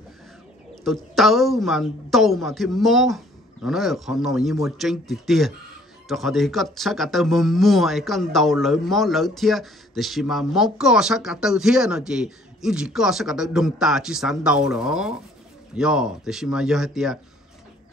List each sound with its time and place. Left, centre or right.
0.8 s speech: centre